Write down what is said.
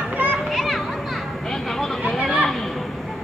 変なことせんように。